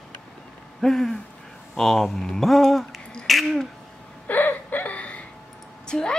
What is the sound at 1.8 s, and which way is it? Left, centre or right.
Speech, centre.